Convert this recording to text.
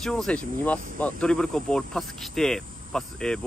中央の選手見ます。ドリブルこうボールパス来て、パス、ボ